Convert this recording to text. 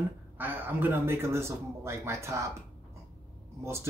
I'm gonna make a list of like my top most.